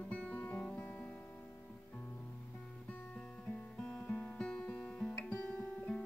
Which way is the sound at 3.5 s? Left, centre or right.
Centre.